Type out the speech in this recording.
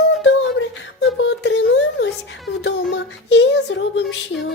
Добре, ми потренуємось вдома і зробимо ще.